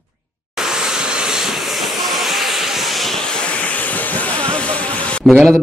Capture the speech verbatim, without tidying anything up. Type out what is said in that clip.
Magaalada.